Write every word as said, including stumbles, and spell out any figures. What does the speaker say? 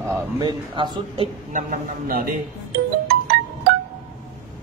Ở main Asus X năm năm năm N D.